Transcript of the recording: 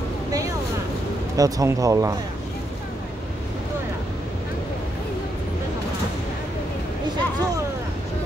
没有啦。要从头啦。对啦。你选错了啦。